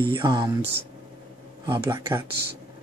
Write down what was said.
The arms are Black Cat's.